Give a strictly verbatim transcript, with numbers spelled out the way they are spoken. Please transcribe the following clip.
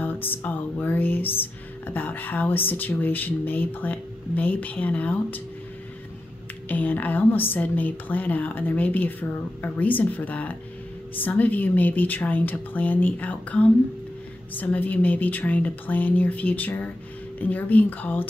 All worries about how a situation may pla- may pan out. And I almost said may plan out, and there may be a, for a reason for that. Some of you may be trying to plan the outcome. Some of you may be trying to plan your future, and you're being called